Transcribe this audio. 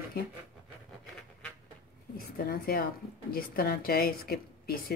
देखें, इस तरह से आप जिस तरह चाहे इसके पीसेस।